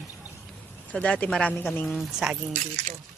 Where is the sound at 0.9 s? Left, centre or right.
Centre.